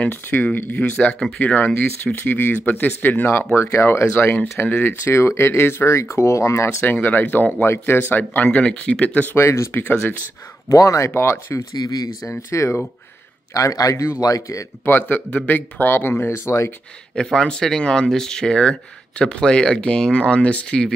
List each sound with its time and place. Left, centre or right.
0.0 s speech: left
4.6 s speech: left
4.8 s speech: left
6.8 s speech: left
8.5 s speech: centre
9.4 s speech: left
9.7 s speech: left
10.7 s a man's voice: left
11.1 s speech: left
11.8 s speech: left
12.3 s speech: left
13.5 s a man's voice: left
14.9 s speech: left
17.1 s speech: centre